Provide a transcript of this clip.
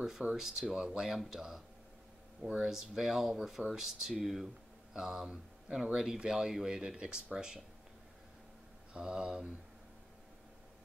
Refers to a lambda, whereas val refers to an already evaluated expression.